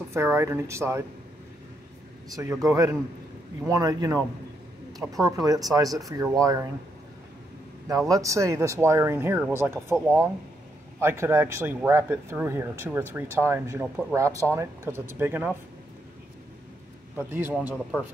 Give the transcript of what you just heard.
Of ferrite on each side. So you'll go ahead and you want to, you know, appropriately size it for your wiring. Now let's say this wiring here was like a foot long. I could actually wrap it through here 2 or 3 times, you know, put wraps on it because it's big enough. But these ones are the perfect.